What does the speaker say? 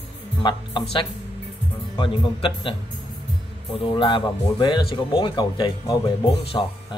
Mạch âm sắt, có những con kích này, Motorola, và mỗi vế nó sẽ có 4 cái cầu chì bảo vệ 4 sọt.